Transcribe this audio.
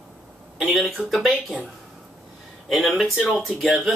And you're going to cook the bacon. And then mix it all together.